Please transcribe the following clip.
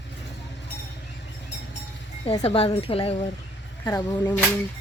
ते असं बांधून ठेवला आहे वर, खराब होऊ नये म्हणून.